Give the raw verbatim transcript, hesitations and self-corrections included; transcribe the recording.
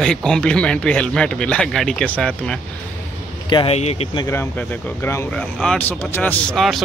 Complementary helmet मिला गाड़ी के साथ में। क्या है ये, कितने ग्राम का? देखो ग्राम ग्राम आठ सौ पचास, आठ सौ।